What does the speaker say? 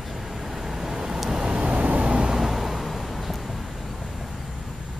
(no speech)